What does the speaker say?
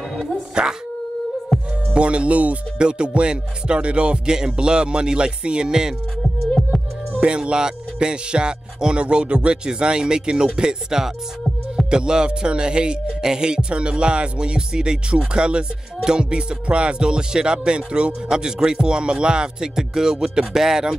Ah. Born to lose, built to win. Started off getting blood money like CNN. Been locked, been shot, on the road to riches. I ain't making no pit stops. The love turn to hate, and hate turn to lies. When you see they true colors, don't be surprised. All the shit I've been through, I'm just grateful I'm alive. Take the good with the bad. I'm